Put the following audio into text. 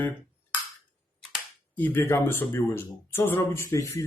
I biegamy sobie łyżwą. Co zrobić w tej chwili?